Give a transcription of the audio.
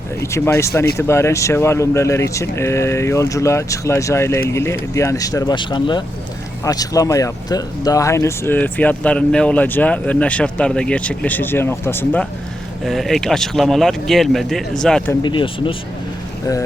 2 Mayıs'tan itibaren Şevval umreleri için yolculuğa çıkılacağı ile ilgili Diyanet İşleri Başkanlığı açıklama yaptı. Daha henüz fiyatların ne olacağı ve ne şartlarda gerçekleşeceği noktasında ek açıklamalar gelmedi. Zaten biliyorsunuz.